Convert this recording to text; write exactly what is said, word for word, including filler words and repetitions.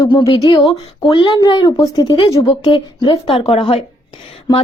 যুগ্ম বিডিও কল্যাণ রায়ের উপস্থিতিতে যুবককে গ্রেফতার করা হয়।